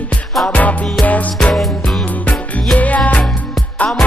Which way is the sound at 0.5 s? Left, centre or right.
Left.